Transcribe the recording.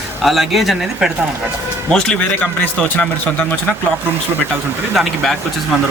ఆ లగేజ్ అనేది పెడతాం అనమాట. మోస్ట్లీ వేరే కంపెనీస్తో వచ్చినా, మీరు సొంతంగా వచ్చినా క్లాక్ రూమ్స్లో పెట్టాల్సి ఉంటుంది. దానికి బ్యాగ్ వచ్చేసి 100.